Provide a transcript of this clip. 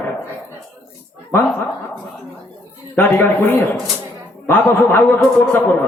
मग त्या ठिकाणी कोणी असो, बाप असो, भाऊ असो, पोटचा पोरगा.